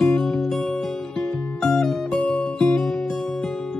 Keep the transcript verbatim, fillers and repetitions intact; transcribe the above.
(no speech)